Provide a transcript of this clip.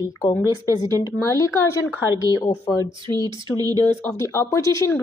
Congress President Mallikarjun Kharge offered sweets to leaders of the opposition.